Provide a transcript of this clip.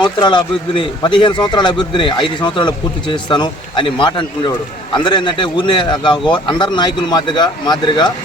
సంవత్సరాల అభివృద్ధిని, 15 సంవత్సరాల అభివృద్ధిని 5 సంవత్సరాలు పూర్తి చేస్తాను అని మాట అంటుండేవాడు. అందరూ ఏంటంటే ఊరినే అందరి నాయకుల మాదిరిగా.